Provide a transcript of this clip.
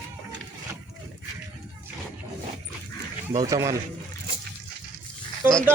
भाऊचा माल.